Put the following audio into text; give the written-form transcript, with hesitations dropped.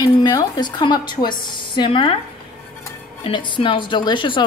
In milk has come up to a simmer, and it smells delicious.